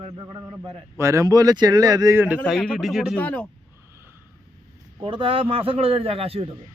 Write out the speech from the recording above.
വരുമ്പോ അല്ല ചെള്ള അത് ഇതുണ്ട് സൈഡ് ഇടിച്ചിടിച്ച് കൊടുത്താ മാസങ്ങൾ കഴിഞ്ഞാ കാശ് കിട്ടുന്നത്.